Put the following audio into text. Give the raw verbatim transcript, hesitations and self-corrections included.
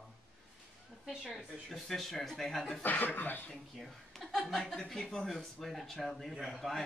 The Fishers. The Fishers. They had the Fisher Club, thank you. I'm like the people who exploited child labor Yeah. buy.